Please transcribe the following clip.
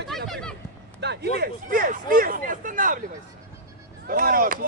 Да, и лезь, лезь, лезь, не останавливайся. Хорош.